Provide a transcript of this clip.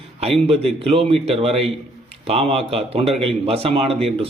50 kilometre வரை பாமக தொண்டர்களின் வசமானது என்று.